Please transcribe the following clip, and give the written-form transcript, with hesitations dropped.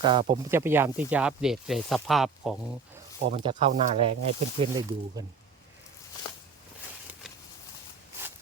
ผมจะพยายามที่จะอัปเดตในสภาพของพอมันจะเข้าหน้าแล้งให้เพื่อนๆได้ดูกัน